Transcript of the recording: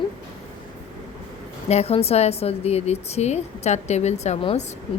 এখন soya sauce দিয়ে দিচ্ছি 4 টেবিল চামচ।